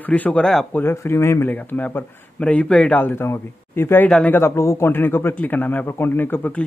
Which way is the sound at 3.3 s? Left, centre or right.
Left.